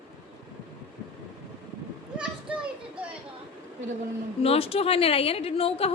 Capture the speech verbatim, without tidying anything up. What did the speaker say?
নষ্ট হয়েছে তো এটা। এটা বলে নষ্ট হয় না রাইয়ান, এটা নৌকা।